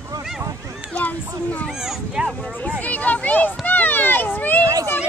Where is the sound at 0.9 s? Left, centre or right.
Left.